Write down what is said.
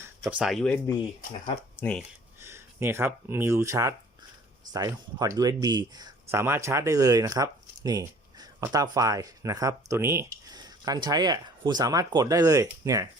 กับสาย USB นะครับ นี่ นี่ครับ มีรูชาร์จ สายพอร์ต USB สามารถชาร์จได้เลยนะครับ นี่ Ultrafly นะครับ ตัวนี้ การใช้อ่ะคุณสามารถกดได้เลยเนี่ย